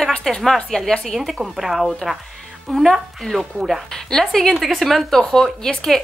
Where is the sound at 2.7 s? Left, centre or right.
Centre.